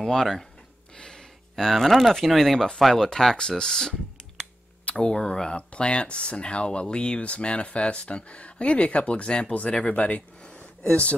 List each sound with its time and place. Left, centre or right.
0.0 s speech: centre
0.9 s a sound: centre
1.5 s speech: centre
4.9 s speech: centre